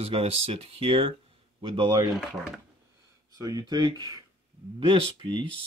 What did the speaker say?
Is going to sit here with the light in front. So you take this piece.